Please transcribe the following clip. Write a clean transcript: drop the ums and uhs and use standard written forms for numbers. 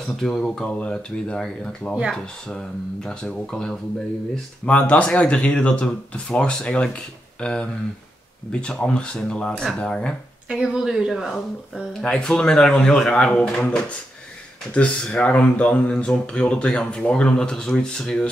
Is natuurlijk ook al 2 dagen in het land, dus daar zijn we ook al heel veel bij geweest. Maar dat is eigenlijk de reden dat de vlogs eigenlijk een beetje anders zijn de laatste dagen. En je voelde je er wel? Ja, ik voelde mij daar gewoon heel raar over, omdat het is raar om dan in zo'n periode te gaan vloggen, omdat er zoiets serieus